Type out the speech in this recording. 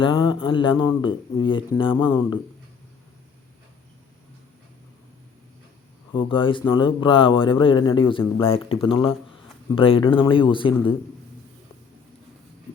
അല്ലാന്നുണ്ട്, വിയറ്റ്നാമാന്നുണ്ട്. ഓ guys, നമ്മൾ ബ്രാവോരെ bride തന്നെയാണ് use ചെയ്യുന്നത്. ബ്ലാക്ക് ടിപ്പ് എന്നുള്ള ബ്രൈഡാണ് നമ്മൾ യൂസ് ചെയ്യുന്നത്.